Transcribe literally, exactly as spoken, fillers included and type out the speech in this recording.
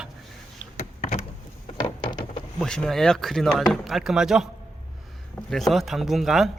보시면 에어클리너 아주 깔끔하죠? 그래서 당분간.